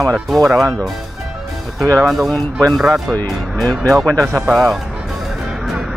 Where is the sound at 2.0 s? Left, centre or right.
Centre.